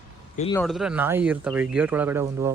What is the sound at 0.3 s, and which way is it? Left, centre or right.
Speech, centre.